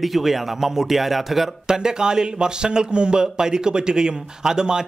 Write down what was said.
ക്കുകയാണ് മമ്മൂട്ടി ആരാധകർ. തന്റെ കാലിൽ വർഷങ്ങൾക്ക് മുമ്പ് പരിക്ക് പറ്റുകയും അത്